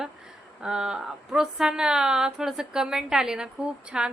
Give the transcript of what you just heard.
प्रोत्साहन, थोडंसं कमेंट आले ना, खूप छान.